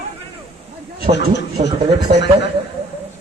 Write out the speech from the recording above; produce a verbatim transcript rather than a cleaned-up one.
Sanju Sanju left side back.